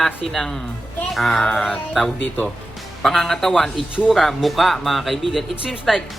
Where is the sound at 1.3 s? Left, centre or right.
Left.